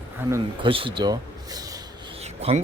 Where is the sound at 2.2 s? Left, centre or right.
Right.